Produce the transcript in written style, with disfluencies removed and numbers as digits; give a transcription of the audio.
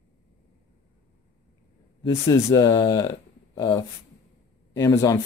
This is Amazon.